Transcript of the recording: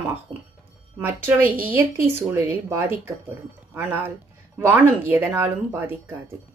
ஆகும். மற்றவை இயற்கை சூழலில் பாதிக்கப்படும். ஆனால் வானம் எதனாலும் பாதிக்காது.